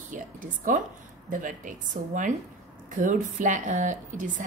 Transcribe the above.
Here it is called the vertex. So one curved flat, it is